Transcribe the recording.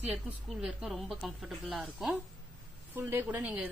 இருக்கும், ஸ்கூல் வேர்க்கும் ரொம்ப கம்ஃபர்டபுளா இருக்கும். ஃபுல் டே கூட நீங்க.